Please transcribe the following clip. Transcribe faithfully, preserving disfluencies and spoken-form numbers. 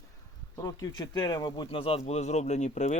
Років чотири, мабуть, назад були зроблені прививки.